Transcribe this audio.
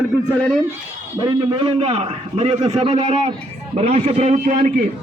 కల్పించాలని మరి మూలంగా మరి యొక్క సభ ద్వారా రాష్ట్ర ప్రభుత్వానికి.